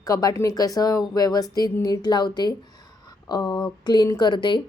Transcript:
कबाट मी कसं व्यवस्थित नीट लावते, क्लीन करते.